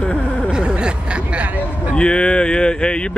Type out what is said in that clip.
You got it. Yeah. Hey, you.